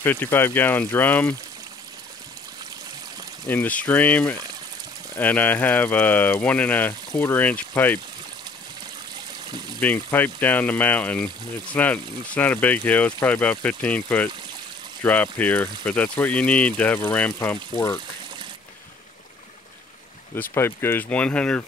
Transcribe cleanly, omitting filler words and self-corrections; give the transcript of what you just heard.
55-gallon drum in the stream, and I have a 1 1/4 inch pipe being piped down the mountain. It's not a big hill, it's probably about 15-foot drop here, but that's what you need to have a ram pump work. This pipe goes 100